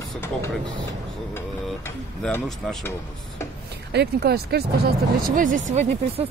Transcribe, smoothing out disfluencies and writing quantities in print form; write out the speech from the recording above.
Комплекс для нужд нашей области. Олег Николаевич, скажите, пожалуйста, для чего здесь сегодня присутствует?